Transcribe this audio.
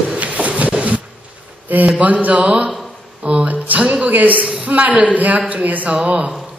네, 먼저 전국의 수많은 대학 중에서